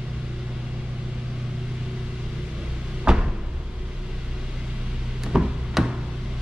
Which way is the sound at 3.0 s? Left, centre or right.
Centre.